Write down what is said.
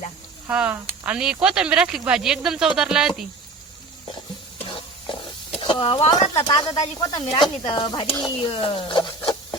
हा, आणि कोथिंबीर असली की भाजी एकदम चवदार लागती. वावरातला ताजा ताजी कोथंबीर आणली तर भारी.